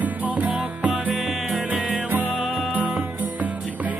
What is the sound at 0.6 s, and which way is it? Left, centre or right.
Music, centre.